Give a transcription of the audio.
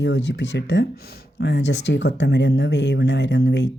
യോജിപ്പിച്ചിട്ട് just ഈ കൊത്തമര ഒന്ന് വേവണ വരെ ഒന്ന് വെയിറ്റ്.